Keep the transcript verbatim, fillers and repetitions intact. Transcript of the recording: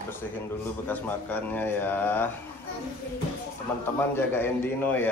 Bersihin dulu bekas makannya ya. Teman-teman jagain Dino ya.